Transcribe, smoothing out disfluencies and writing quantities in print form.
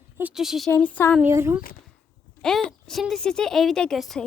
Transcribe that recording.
Hiç düşeceğimi sanmıyorum. Şimdi size evi de göstereyim.